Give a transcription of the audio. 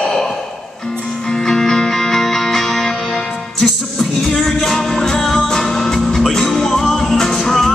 Disappear, yeah, well, you wanna try.